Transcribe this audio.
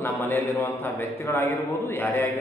ನಮ್ಮ ಮನೆಯಲ್ಲಿರುವಂಥ ವ್ಯಕ್ತಿಗಳಾಗಿರ್ಬೋದು, ಯಾರೇ.